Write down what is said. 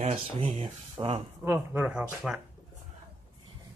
Asked me if, oh, little house plant.